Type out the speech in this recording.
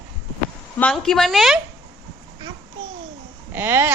Monkey মানে? হ্যাঁ।